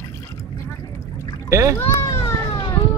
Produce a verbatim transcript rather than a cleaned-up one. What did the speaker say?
إيه؟